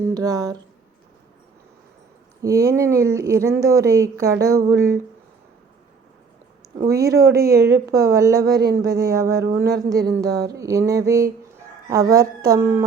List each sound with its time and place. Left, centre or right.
0.0 s speech: centre
2.4 s speech: centre
6.8 s speech: centre
9.6 s speech: right
10.5 s speech: centre